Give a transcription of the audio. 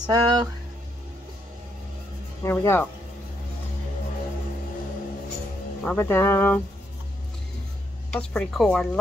So there we go. Rub it down. That's pretty cool. I